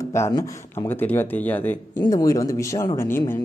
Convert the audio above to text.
பேர்னு நமக்கு தெளிவாக தெரியாது. இந்த மூவியில் வந்து விஷாலோட நேம் என்னன்னு.